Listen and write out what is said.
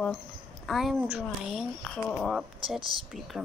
I am drawing corrupted speaker.